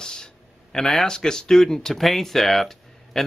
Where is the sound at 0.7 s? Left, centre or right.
Centre.